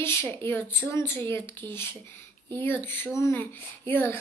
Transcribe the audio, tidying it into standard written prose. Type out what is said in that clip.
I od sunca i od kiše, i od šume, i od.